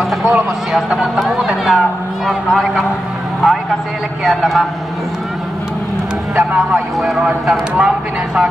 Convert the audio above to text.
Kolmossijasta, mutta muuten tämä on aika selkeä tämä hajuero, että Lampinen saa.